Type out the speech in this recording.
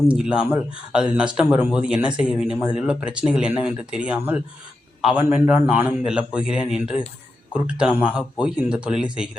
இல்லாமல் அதில் நஷ்டம் வரும்போது என்ன செய்ய வேண்டும், அதில் உள்ள பிரச்சனைகள் என்னவென்று தெரியாமல் அவன் வென்றான் நானும் வெல்லப் போகிறேன் என்று குருட்டுத்தனமாக போய் இந்த தொழிலை செய்கிறார்.